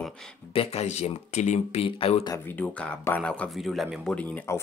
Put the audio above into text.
Bɛɛ ka j'aime kelen pe, a y'o ta vidéo kan, a banna. Aw ka vidéo lamɛn, n b'o de ɲini aw.